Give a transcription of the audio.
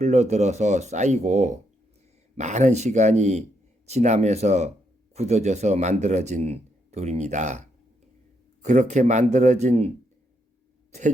흘러들어서 쌓이고 많은 시간이 지나면서 굳어져서 만들어진 돌입니다. 그렇게 만들어진.